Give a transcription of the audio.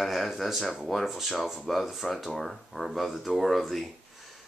It does have a wonderful shelf above the front door, or above the door of the